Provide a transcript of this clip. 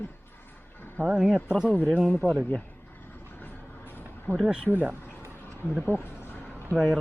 അതാണെങ്കിൽ എത്ര സൗകര്യമാണെന്ന് ഇപ്പോൾ ആലോചിക്കുക, ഒരു രക്ഷയുമില്ല. ഇതിപ്പോൾ.